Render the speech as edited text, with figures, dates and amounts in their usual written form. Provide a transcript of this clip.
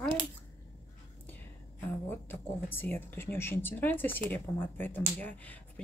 Вот такого цвета. То есть мне очень нравится серия помад, поэтому я, в